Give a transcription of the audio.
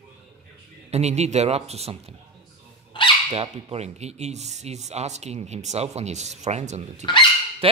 And indeed, they're up to something. They are preparing. He's asking himself and his friends and the team.